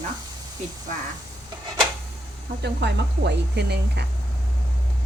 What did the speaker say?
เนาะปิดฝา เขาจงคอยมาขั่วอีกทีนึงค่ะ